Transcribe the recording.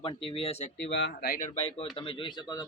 પણ TVS, Activa, rider બાઇકો તમે જોઈ શકો છો.